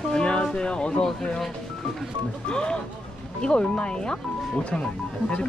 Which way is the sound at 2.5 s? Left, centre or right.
Left.